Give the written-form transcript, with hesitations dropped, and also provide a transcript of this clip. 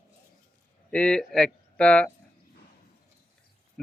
এই একটা।